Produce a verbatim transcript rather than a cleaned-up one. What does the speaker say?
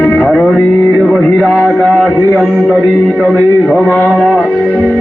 ধরণীর বহিরাকাশে অন্তরিত মেঘমালা।